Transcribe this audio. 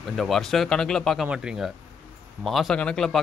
இந்த வருஷ கணக்கில் பார்க்க மாட்டீங்க, மாத கணக்கில்.